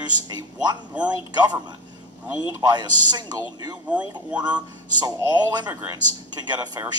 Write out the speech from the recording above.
A one world government ruled by a single new world order so all immigrants can get a fair